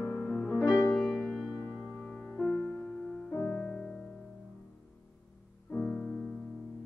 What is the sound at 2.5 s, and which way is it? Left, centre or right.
Music, centre.